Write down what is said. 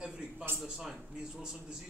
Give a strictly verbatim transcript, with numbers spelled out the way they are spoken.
Every Panda sign means Wilson disease.